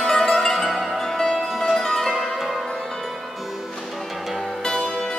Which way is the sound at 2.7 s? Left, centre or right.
Centre.